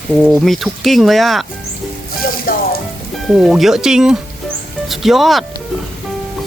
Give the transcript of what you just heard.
โอ้มีทุกกิ่งเลยอะ โอ้เยอะจริง สุดยอด